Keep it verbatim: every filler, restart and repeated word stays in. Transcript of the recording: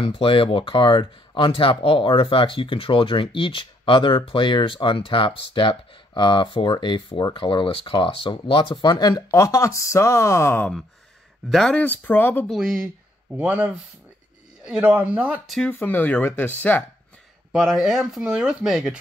Unplayable card. Untap all artifacts you control during each other player's untap step uh, for a four colorless cost. So lots of fun and awesome. That is probably one of, you know, I'm not too familiar with this set, but I am familiar with Megatron.